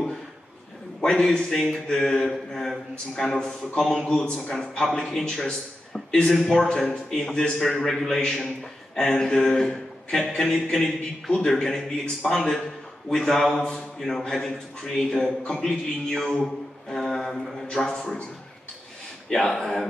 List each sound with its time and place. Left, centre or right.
1.0 s a man's voice: centre
4.5 s a man's voice: centre
16.9 s a sound: centre
17.6 s a man's voice: centre
19.2 s a man's voice: centre